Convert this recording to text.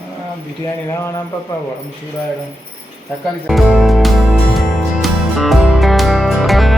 பிரியாணிலாம் வேணாம் பாப்பா, உடம்பு சூடாகிடும். தக்காளி.